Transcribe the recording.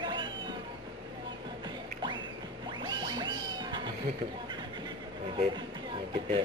May Peter.